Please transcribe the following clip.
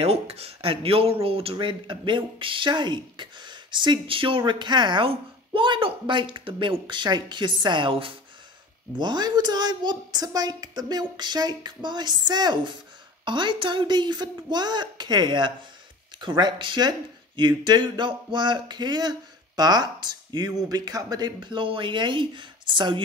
Milk and you're ordering a milkshake. Since you're a cow, why not make the milkshake yourself? Why would I want to make the milkshake myself? I don't even work here. Correction, you do not work here, but you will become an employee, so you